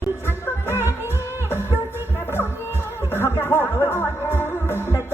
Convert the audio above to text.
ฉันก็แค่นี้ ดูสิแค่ผู้หญิง ข้าไม่ชอบนะเว้ย อ่อนแอแต่